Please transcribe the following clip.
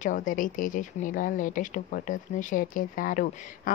Chowdary తేజస్వినిల latest ఫొటోస్ను share చేశారు. ఆ